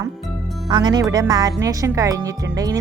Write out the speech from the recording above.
അങ്ങനെ ഇവിടെ മാരിനേഷൻ കഴിഞ്ഞിട്ടുണ്ട്. ഇനി